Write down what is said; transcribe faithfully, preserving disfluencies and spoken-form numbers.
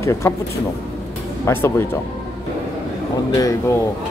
이렇게 카푸치노 맛있어 보이죠? 어, 근데 이거.